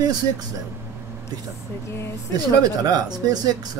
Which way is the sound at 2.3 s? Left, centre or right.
Right.